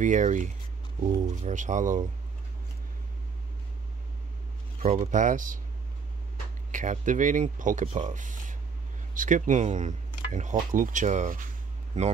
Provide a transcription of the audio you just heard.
Topiary. Ooh, reverse holo. Probopass. Captivating Pokepuff. Skiploom. And Hawlucha.